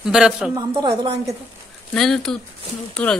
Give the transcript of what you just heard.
व्रत रख। हम तो रह तो लाएंगे तो। नहीं नहीं, तू रख।